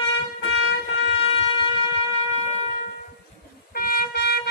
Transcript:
(no speech)